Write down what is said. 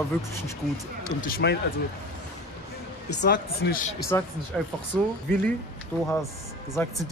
Wirklich nicht gut. Und ich meine, also, ich sag das nicht einfach so. Willi, du hast gesagt, sind